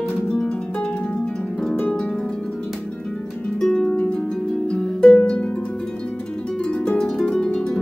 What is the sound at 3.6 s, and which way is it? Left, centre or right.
Harp, centre.